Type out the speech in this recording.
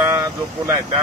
जो पूल आहे त्या.